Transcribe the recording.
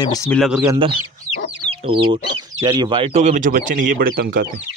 बिस्मिल्लाह करके अंदर। और यार ये वाइटों के जो बच्चे ने ये बड़े तंग करते हैं।